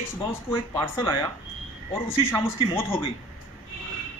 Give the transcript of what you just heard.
सुबह उसको एक पार्सल आया और उसी शाम उसकी मौत हो गई।